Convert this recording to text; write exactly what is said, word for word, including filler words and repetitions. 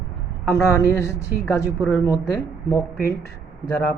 আমরা নিয়ে এসেছি গাজীপুরের মধ্যে মগ প্রিন্ট। যারা।